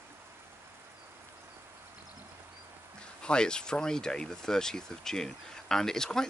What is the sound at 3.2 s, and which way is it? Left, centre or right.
Speech, centre.